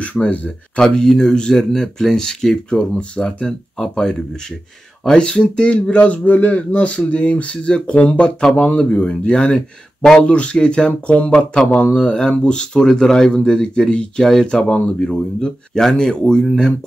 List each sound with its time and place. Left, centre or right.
0.0 s speech: left
0.7 s speech: centre
2.9 s speech: left